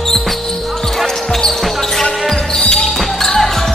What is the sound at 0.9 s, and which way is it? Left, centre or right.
Basketball bounce, centre.